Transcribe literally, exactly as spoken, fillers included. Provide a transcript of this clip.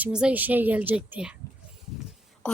Başımıza bir şey gelecek diye.